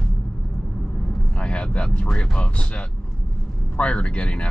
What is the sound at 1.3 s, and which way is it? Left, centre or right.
Speech, left.